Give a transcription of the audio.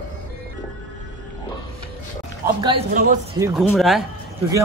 अब गाइस थोड़ा बहुत सिर घूम रहा है क्योंकि।